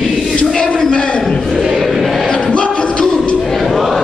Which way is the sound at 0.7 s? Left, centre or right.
Left.